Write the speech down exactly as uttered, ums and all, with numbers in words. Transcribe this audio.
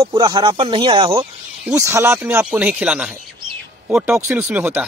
पूरा हरापन नहीं आया हो, उस हालात में आपको नहीं खिलाना है, वो टॉक्सिन उसमें होता है।